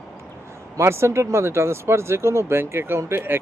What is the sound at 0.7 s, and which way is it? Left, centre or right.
Speech, right.